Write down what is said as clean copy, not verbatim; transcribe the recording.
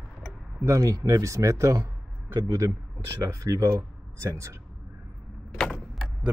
Da mi ne bi smetao kad budem odšrafljivao senzor. Da.